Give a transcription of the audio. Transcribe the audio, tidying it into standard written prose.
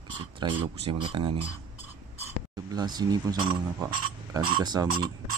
Kita try dulu pusing pakai tangan ni. Sebelah sini pun sama, nampak lagi kasar bunyi.